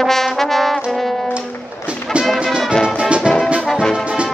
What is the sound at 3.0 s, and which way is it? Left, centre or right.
Music, right.